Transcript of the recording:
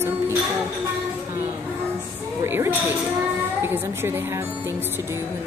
Some people were irritated because I'm sure they have things to do in